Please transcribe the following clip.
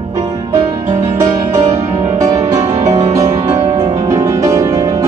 (no speech)